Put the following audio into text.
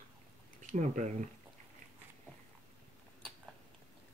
It's not bad.